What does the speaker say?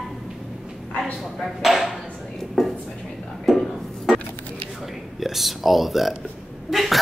I just want breakfast, honestly. That's my train of thought right now. Are you recording? Yes, all of that.